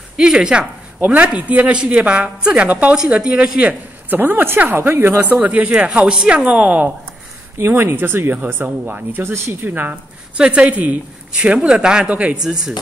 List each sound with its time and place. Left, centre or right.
0.2 s a woman's voice: centre
7.5 s speech: right
9.2 s a woman's voice: right; by 12.7 s centre